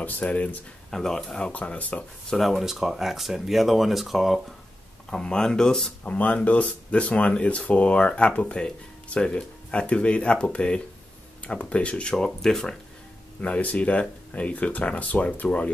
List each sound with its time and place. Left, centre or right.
0.2 s speech: centre
0.9 s speech: centre
2.2 s speech: centre
5.1 s speech: centre
13.4 s speech: centre